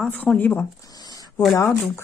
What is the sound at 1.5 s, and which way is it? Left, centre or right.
Speech, left.